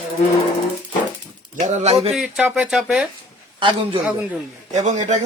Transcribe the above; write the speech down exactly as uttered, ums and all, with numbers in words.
যারা লাইভে প্রতি চাপে চাপে আগুন জ্বলবে। আগুন জ্বলবে। এবং এটা।